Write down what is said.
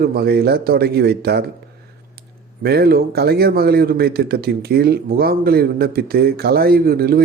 வகையில் தொடங்கி வைத்தார். மேலும் கலைஞர் மகளிர் உரிமை திட்டத்தின் கீழ் முகாம்களில் விண்ணப்பித்து கள ஆய்வு நிலுவையில்.